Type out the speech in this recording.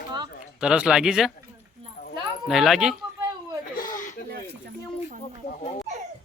તરસ લાગી છે? નહીં લાગી?